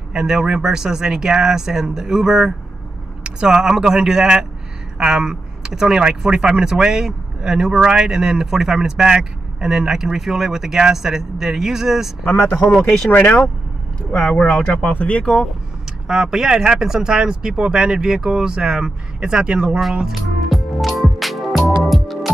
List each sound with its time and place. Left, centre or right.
0.1 s speech: centre
12.3 s speech: left
12.7 s speech: centre
14.1 s speech: centre
16.1 s speech: centre
19.8 s music: centre